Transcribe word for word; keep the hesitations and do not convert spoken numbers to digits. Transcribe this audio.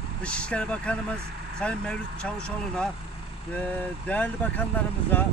Dışişleri Bakanımız Sayın Mevlüt Çavuşoğlu'na, değerli bakanlarımıza,